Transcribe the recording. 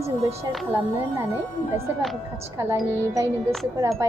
जोंबो शेयार खालामनो होननानै। ओमफ्राय सोरबाफोर खाथि खालानि बायनो गोसोफोरा।